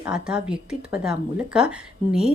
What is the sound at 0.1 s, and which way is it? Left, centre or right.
Speech, centre.